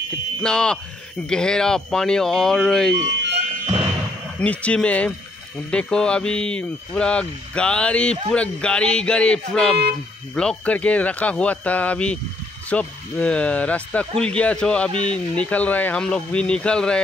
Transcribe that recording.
कितना गहरा पानी और नीचे में देखो, अभी पूरा गाड़ी, पूरा गाड़ी गाड़ी पूरा ब्लॉक करके रखा हुआ था। अभी सब रास्ता खुल गया, तो अभी निकल रहे हैं, हम लोग भी निकल रहे हैं।